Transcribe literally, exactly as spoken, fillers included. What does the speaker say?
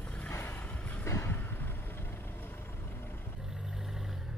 (no speech)